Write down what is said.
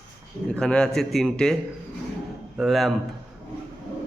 এখানে আছে তিনটে ল্যাম্প।